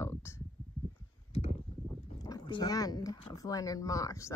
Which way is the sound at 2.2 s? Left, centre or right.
Centre.